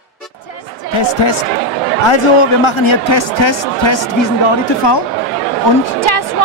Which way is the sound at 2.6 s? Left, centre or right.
Left.